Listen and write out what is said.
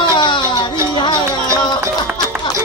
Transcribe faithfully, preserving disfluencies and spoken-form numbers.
厉害了！